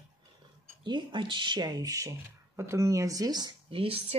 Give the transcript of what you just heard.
И очищающий. Вот у меня здесь листья.